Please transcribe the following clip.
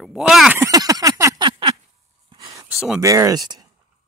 What? I'm so embarrassed.